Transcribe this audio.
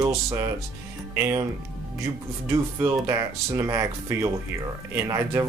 Real sets, and you do feel that cinematic feel here, and I definitely